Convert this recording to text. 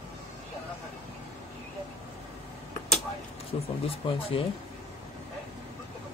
So from this point here,